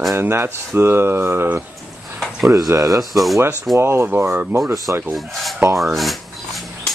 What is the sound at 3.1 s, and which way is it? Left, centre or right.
Filing, centre.